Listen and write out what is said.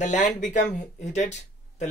The land become heated. The